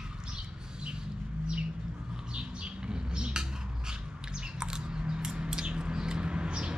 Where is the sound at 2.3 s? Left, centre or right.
Right.